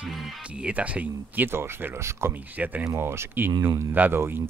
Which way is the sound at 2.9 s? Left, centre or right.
Right.